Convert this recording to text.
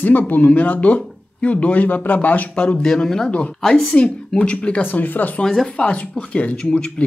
Cima para o numerador e o 2 vai para baixo para o denominador. Aí sim, multiplicação de frações é fácil, porque a gente multiplica.